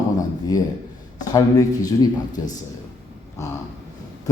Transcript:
난 뒤에 삶의 기준이 바뀌었어요. 아,